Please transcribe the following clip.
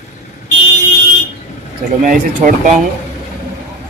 चलो मैं इसे छोड़ता हूँ।